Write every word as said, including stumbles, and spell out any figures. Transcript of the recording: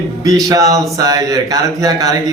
বিশাল সাইজের, কারে থিয়া কারে কি।